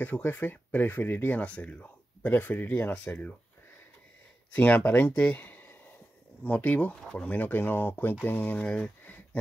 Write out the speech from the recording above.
Que su jefe preferirían hacerlo. Preferirían hacerlo. Sin aparente motivo, por lo menos que nos cuenten en